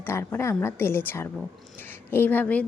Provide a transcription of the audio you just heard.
তারপরে আমরা তেলে ছাড়বো। এইভাবে।